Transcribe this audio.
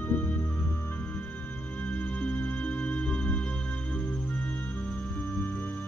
(no speech)